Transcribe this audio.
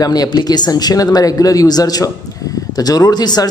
Application છે ને તમે રેગ્યુલર યુઝર છો તો જરૂરથી સર્ચ.